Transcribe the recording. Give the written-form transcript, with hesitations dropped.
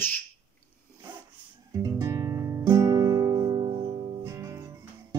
(no speech)